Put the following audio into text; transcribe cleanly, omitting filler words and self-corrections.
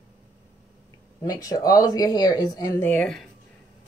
Make sure all of your hair is in there.